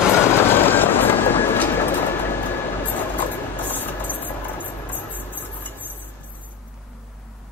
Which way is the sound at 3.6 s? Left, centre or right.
Left.